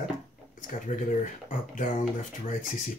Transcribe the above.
It's got regular up, down, left, right CC.